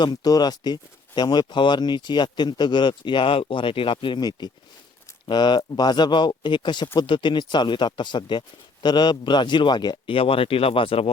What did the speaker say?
कमतोर असते, त्यामुळे फवारणीची अत्यंत गरज या व्हरायटीला आपल्याला मिळते. बाजारभाव हे कशा पद्धतीने चालू आहेत आता सध्या? तर ब्राझील वाघ्या या व्हरायटीला बाजारभाव.